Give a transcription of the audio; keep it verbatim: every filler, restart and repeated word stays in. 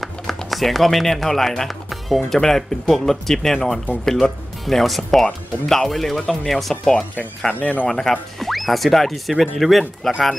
เสียงก็ไม่แน่นเท่าไหร่นะ คงจะไม่ได้เป็นพวกรถจิ๊ปแน่นอน คงเป็นรถแนวสปอร์ต ผมเดาไว้เลยว่าต้องแนวสปอร์ตแข่งขันแน่นอนนะครับ หาซื้อได้ที่เซเว่นอีเลฟเว่นราคา